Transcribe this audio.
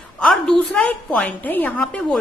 और दूसरा एक पॉइंट है, यहाँ पे।